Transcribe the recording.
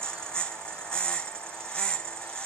(no speech)